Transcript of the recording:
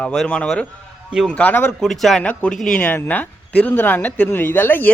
வருமானம் வரும். இவங்க கணவர் குடித்தா என்ன, குடிக்கலினா என்ன, திருந்துனா என்ன, திருந்தல, இதெல்லாம்.